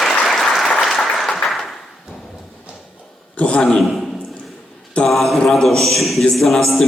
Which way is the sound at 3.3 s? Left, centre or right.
Left.